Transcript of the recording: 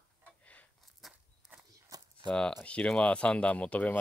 さあ、昼間は3段も飛べま